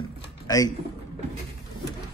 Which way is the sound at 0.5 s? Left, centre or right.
Centre.